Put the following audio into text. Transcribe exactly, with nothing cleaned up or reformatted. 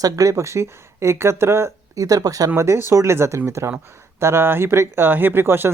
सगळे पक्षी एकत्र इतर पक्ष्यांमध्ये सोडले जातील मित्रांनो. तर ही प्रे हे प्रिकॉशन.